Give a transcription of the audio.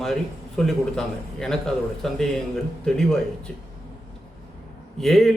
மாதிரி சொல்லி கொடுத்தாங்க. எனக்கு அதோட சந்தேகங்கள் தெளிவாயிடுச்சு. ஏஎல்.